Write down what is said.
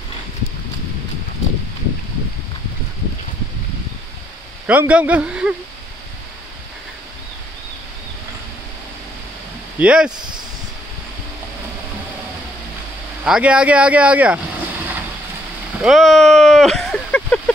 Come come come. Yes, आ गया आ गया आ गया आ गया। ओ।